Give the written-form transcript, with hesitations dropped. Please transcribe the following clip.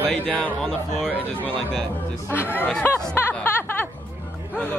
Lay down on the floor and just went like that. Just like she was slumped out.